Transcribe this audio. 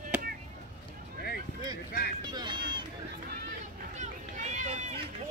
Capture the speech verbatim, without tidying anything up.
Hey, get back.